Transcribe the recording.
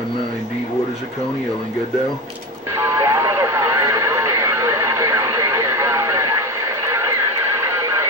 9 Deepwater Zirconia, Ellen Goodell.